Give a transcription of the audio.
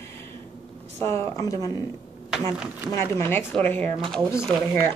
So I'm gonna do my when I do my next daughter hair, my oldest daughter hair,